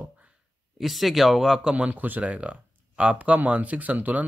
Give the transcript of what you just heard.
इससे क्या होगा, आपका मन खुश रहेगा, आपका मानसिक संतुलन।